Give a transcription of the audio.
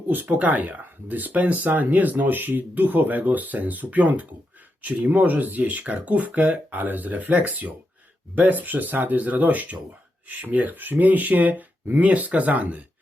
Uspokaja. Dyspensa nie znosi duchowego sensu piątku, czyli możesz zjeść karkówkę, ale z refleksją, bez przesady, z radością. Śmiech przy mięsie niewskazany.